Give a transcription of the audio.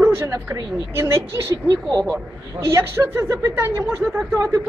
Напружена в країні і не тішить нікого. І якщо це запитання можна трактувати.